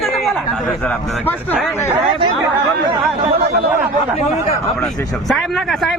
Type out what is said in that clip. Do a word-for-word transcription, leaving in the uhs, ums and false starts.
आता जर आपल्याला चर्चा करायची, आपण असे शब्द साहेब, नका साहेब.